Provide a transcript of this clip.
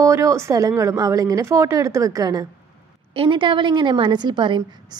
ഓരോ സ്ഥലങ്ങളും അവളിങ്ങനെ ഫോട്ടോ എടുത്ത് വെക്കുകയാണ്. എന്നിട്ട് അവളിങ്ങനെ മനസ്സിൽ പറയും,